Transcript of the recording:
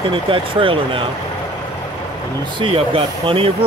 Looking at that trailer now, and you see I've got plenty of room.